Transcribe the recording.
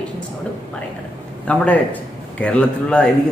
പേഷ്യൻസിനോടും പറയുന്നത്. നമ്മുടെ കേരളത്തിലുള്ള എനിക്ക്